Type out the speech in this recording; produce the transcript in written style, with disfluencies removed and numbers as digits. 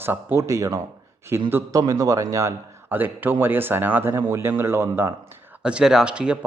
Support ചെയ്യണോ? ഹിന്ദുത്വം എന്ന് പറഞ്ഞാൽ അത് ഏറ്റവും വലിയ സനാതന മൂല്യങ്ങളുള്ള ഒന്നാണ്. അത് ചില രാഷ്ട്രീയ.